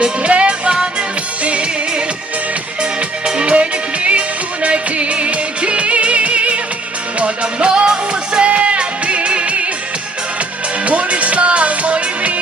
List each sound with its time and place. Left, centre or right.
0.0 s music: right
3.2 s music: right
10.8 s music: right